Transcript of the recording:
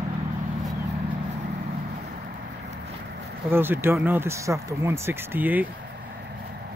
For those who don't know, this is off the 168.